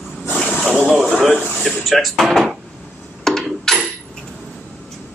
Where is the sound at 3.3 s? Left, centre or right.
Centre.